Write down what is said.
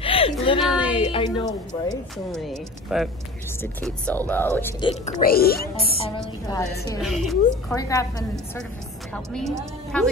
Literally, I know, right? So many. But I just did Kate's solo. She did great. I really got to choreograph and sort of help me. Probably.